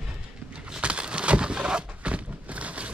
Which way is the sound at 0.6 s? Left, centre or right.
Right.